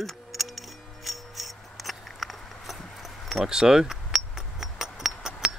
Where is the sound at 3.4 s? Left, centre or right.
Centre.